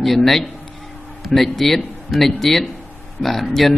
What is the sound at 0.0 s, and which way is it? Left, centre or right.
A man's voice, centre.